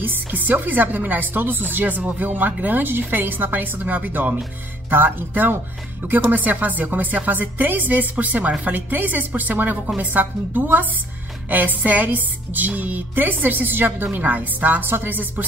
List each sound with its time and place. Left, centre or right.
0.0 s speech: right